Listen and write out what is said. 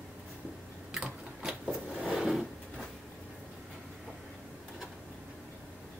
(no speech)